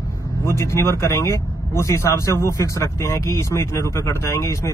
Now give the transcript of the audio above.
वो जितनी बार करेंगे उस हिसाब से वो फिक्स रखते हैं कि इसमें इतने रुपए कट जाएंगे, इसमें।